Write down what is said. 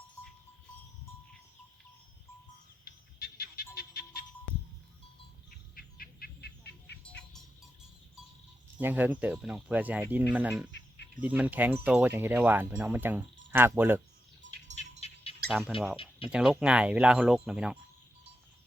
ยังเหิงเติบพี่น้อง เพื่อสิให้ดินมันนั่น ดินมันแข็งโตจั่งสิได้หว่านพี่น้อง มันจั่งฮากบ่เลิก ตามเพิ่นเว้า มันจั่งหลกง่ายเวลาเฮาหลกนะพี่น้อง